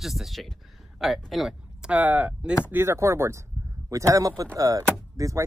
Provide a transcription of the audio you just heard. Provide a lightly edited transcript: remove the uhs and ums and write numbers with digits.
Just the shade. All right, anyway, these are quarterboards. We tie them up with these white